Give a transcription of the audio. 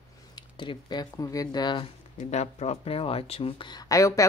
Tripé com vida própria é ótimo. Aí eu pego.